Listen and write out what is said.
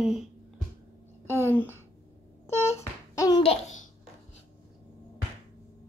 And this and this.